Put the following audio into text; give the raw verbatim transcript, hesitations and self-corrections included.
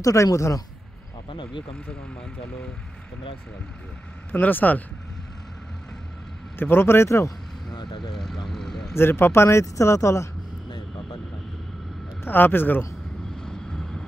तो टाइम होता ना? पापा ने अभी कम से कम मान चलो पंद्रह साल। पंद्रह साल ते बरोबर येत रहो। हाँ, टाका गाँव में। जरी पापा नहीं चला तो नहीं, पापा नहीं। आप इस करो।